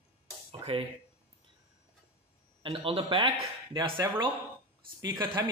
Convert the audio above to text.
Okay. And on the back, there are several speaker terminals.